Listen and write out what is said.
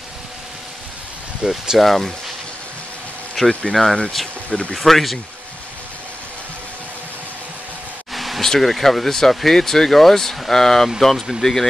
But truth be known, it's going to be freezing. We've still got to cover this up here too, guys. Don's been digging